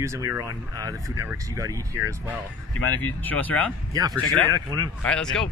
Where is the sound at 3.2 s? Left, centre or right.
Centre.